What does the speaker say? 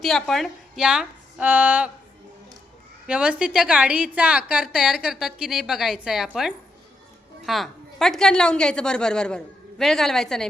ती आपण या व्यवस्थित त्या गाडीचा आकार तयार करतात की नाही बघायचं आहे आपण. हां, पटकन लावून घ्यायचं. बरोबर बरोबर, वेळ घालवायचा नाही.